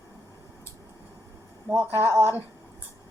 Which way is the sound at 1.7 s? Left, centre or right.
Right.